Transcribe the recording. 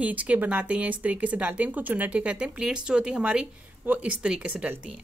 खींच के बनाते हैं, इस तरीके से डालते हैं, इनको चुनटे कहते हैं। प्लीट्स जो होती है हमारी वो इस तरीके से डलती हैं।